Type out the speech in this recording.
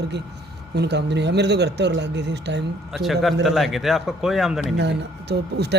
करके उनका आमदनी हुआ। मेरे तो घर और लग गए थे उस टाइम। अच्छा, घर तो लग गए थे, आपका कोई आमदनी नहीं थी? ना, तो उस टाइम।